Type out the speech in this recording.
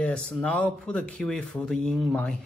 Yes, now put the kiwi fruit in my